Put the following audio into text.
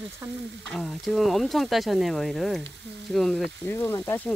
찾는데. 아, 지금 엄청 따셨네, 머위를. 지금 이거 일부만 따신.